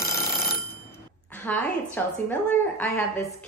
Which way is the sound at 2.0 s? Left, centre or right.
Centre.